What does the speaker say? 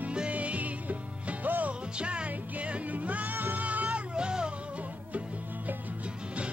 Me. Oh, try again tomorrow.